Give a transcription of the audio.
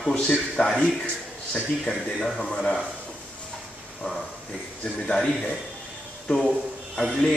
को सिर्फ तारीख सही कर देना हमारा एक जिम्मेदारी है। तो अगले।